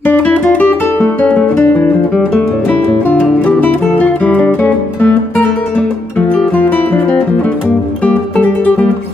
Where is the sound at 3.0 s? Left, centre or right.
Left.